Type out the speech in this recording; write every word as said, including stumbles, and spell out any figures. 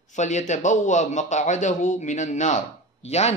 ફલયતબવ્વા મકઅદહુ મિનન નાર. યાની.